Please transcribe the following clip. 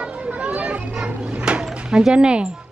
Andyan na eh.